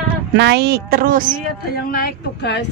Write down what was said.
Naik terus. Iya, ada yang naik tuh guys.